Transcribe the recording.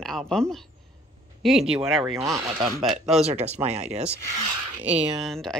Album. You can do whatever you want with them, but those are just my ideas. And I